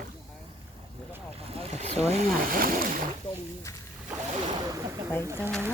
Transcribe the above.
สวยมากเลย ไปต่อ